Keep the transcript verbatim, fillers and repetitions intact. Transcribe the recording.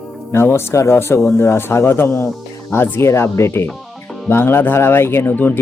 নমস্কার দর্শক বন্ধুরা, স্বাগতম আজকের আপডেটে। বাংলা ধারাবাহিকে নতুন।